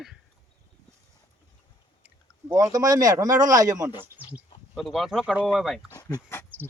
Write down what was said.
ગોળ તો મને મેઠો મેઠો લાગ્યો મને તો. તો ગોળ થોડો કડવો હોય ભાઈ.